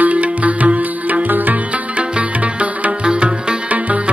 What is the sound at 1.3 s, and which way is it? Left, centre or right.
Music, right.